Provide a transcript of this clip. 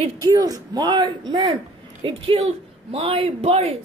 It kills my man. It kills my body.